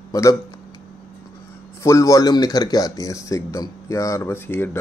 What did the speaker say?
मतलब full volume निखर के आती है इससे एकदम यार। बस ये।